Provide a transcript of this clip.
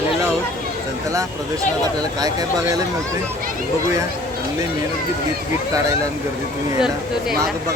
आलेलो आहोत. तर चला, प्रदर्शनात आपल्याला काय काय बघायला मिळतंय ते बघूया. लय मेहनत घेतली तिकीट काढायला आणि गर्दीतून यायला. गर्दीतून यायला. मागं.